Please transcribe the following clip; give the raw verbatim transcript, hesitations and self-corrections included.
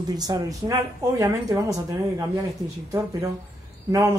Utilizar original. Obviamente vamos a tener que cambiar este inyector, pero no vamos